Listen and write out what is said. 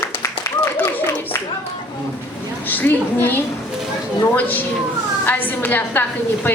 Это еще не все. Шли дни, ночи, а земля так и не